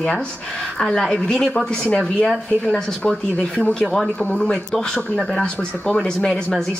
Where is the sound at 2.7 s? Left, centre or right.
Centre.